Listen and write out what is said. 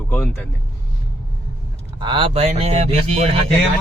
કોણ તને? આ ભાઈને બીજી.